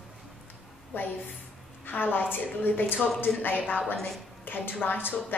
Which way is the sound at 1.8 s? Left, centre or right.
Left.